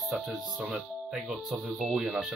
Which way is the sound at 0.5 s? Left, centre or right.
Right.